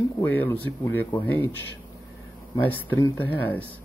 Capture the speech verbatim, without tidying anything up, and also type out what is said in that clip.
Cinco elos e polia corrente, mais trinta reais.